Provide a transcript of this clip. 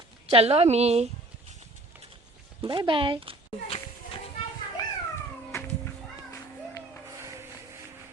चाललो आम्ही, bye bye.